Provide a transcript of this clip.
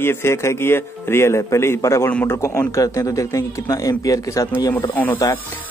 ये फेक है कि ये रियल है। पहले इस 12 वोल्ट मोटर को ऑन करते हैं तो देखते हैं कि कितना एम्पियर के साथ में ये मोटर ऑन होता है।